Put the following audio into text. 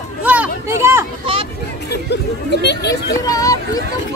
2, 3. Istirahat di tempat.